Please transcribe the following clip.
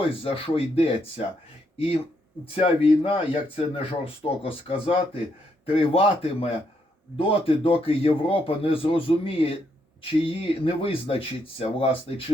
Ось за що йдеться. І ця війна, як це не жорстоко сказати, триватиме доти, доки Європа не зрозуміє, чи її не визначиться, власне, чи